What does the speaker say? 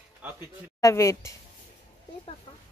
ଆଉ କିଛି। Wait.